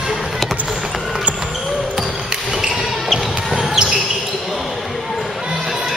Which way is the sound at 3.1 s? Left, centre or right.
Centre.